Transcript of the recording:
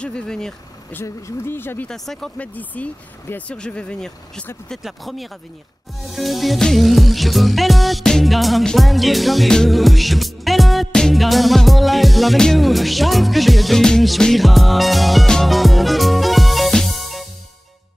Je vais venir. Je vous dis, j'habite à 50 mètres d'ici. Bien sûr, je vais venir. Je serai peut-être la première à venir. Could be a dream. And I think plans would come true. And I think my whole life loving you. Life could be a dream, sweetheart.